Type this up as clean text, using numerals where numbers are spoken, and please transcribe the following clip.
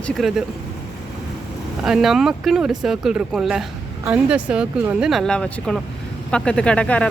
வச்சுக்கிறது. நமக்குன்னு ஒரு சர்க்கிள் இருக்கும்ல, அந்த சர்க்கிள் வந்து நல்லா வச்சுக்கணும். பக்கத்து கடைக்காரர்.